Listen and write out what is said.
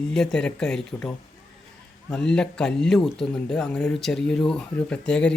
തിരക്കായിരിക്കും കേട്ടോ. നല്ല കല്ല് കുത്തുന്നുണ്ട്. അങ്ങനെ ഒരു ചെറിയൊരു പ്രത്യേക.